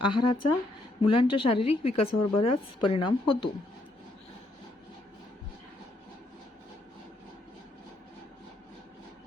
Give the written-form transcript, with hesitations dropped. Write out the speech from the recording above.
आहाराचा मुलांच्या शारीरिक विकासावर बराच परिणाम होतो.